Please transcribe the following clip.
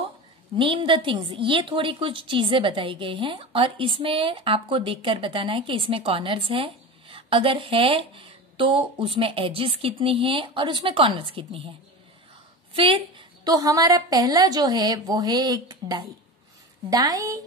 Name the things, ये थोड़ी कुछ चीजें बताई गई हैं और इसमें आपको देखकर बताना है कि इसमें कॉर्नर्स है, अगर है तो उसमें एजेस कितनी है और उसमें कॉर्नर्स कितनी है। फिर तो हमारा पहला जो है वो है एक डाई। डाई।